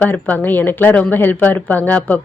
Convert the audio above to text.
இருப்பாங்க. எனக்கெலாம் ரொம்ப ஹெல்ப்பாக இருப்பாங்க. அப்போ.